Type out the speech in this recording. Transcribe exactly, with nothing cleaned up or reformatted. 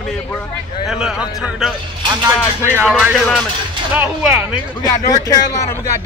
Bro. Hey, look, I'm turned up. I'm not you out right here. Not who out, nigga. We got North Carolina. We got.